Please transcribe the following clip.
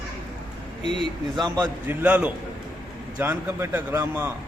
ఈ నిజామాబాద్ జిల్లాలో జానకంపేట గ్రామ